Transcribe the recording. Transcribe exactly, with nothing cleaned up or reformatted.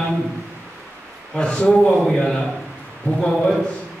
Kasowa wiala pukawat.